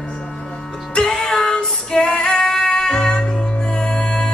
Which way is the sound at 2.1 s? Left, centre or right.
Left.